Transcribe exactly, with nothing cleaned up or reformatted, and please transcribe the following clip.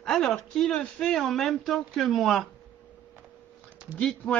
Alors, qui le fait en même temps que moi? Dites-moi.